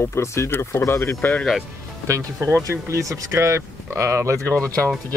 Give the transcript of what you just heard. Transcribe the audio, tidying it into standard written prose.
Procedure for that repair, guys. Thank you for watching. Please subscribe. Let's grow the channel together.